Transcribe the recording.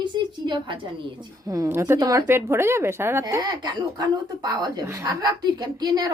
নিয়েছি, চিড়া ভাজা নিয়েছি। ওতে তোমার পেট ভরে যাবে সারা রাতে? হ্যাঁ, কেন ওখানেও তো পাওয়া যাবে সারা রাত্রি, কেন ট্রেনের।